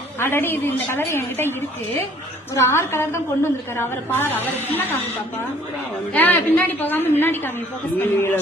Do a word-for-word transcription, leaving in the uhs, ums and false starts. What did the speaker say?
Already இது இந்த colour என்கிட்ட இருக்கு. ஒரு ஆறு கலர் தான் கொண்டு வந்திருக்காரு. அவரை பாரு, அவரை ஃபுல்லா காமி பாப்பா. ஏன் பின்னாடி போகாம முன்னாடி காமி, ஃபோக்கஸ் பண்ணி.